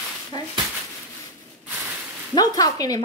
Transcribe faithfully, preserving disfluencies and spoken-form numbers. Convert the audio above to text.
Okay. No talking in